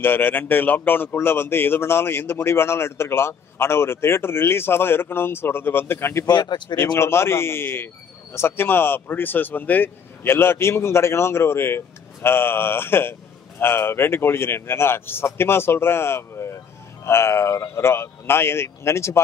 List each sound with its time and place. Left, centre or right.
0.0 s a man's voice: left